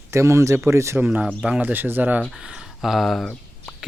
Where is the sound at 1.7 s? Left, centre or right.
Right.